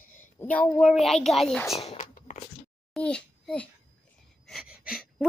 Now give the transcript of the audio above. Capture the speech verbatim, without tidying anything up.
Don't worry, I got it.